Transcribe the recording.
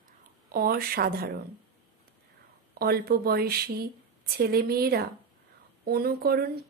অসাধারণ। অল্প বয়সী ছেলেমেয়েরা অনুকরণ।